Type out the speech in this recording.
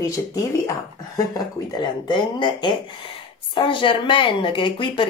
Ricettivi, acuite le antenne, e Saint Germain che è qui per